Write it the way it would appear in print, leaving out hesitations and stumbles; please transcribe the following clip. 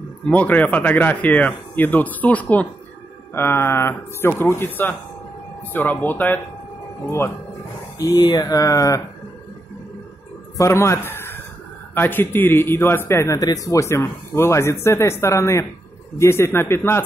Мокрые фотографии идут в сушку. Все крутится, все работает. Вот. И формат А4 и 25 на 38 вылазит с этой стороны, 10 на 15.